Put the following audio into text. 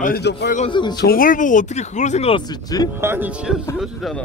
아니, 저 빨간색은 저걸 보고 어떻게 그걸 생각할 수 있지? 아니, 씨앗이잖아.